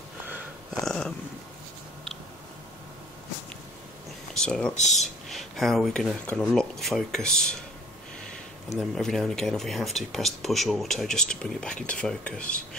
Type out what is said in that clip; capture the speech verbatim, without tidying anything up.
Um, so that's how we're gonna kind of lock the focus, and then every now and again, if we have to, press the push auto just to bring it back into focus.